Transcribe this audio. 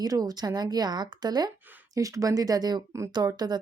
ನೀರು ಚೆನ್ನಾಗಿ ಹಾಕ್ದಲೇ ಇಷ್ಟು ಬಂದಿದೆ. ಅದೇ ತೋಟದ.